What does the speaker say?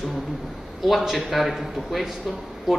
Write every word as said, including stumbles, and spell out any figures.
Sono due: o accettare tutto questo o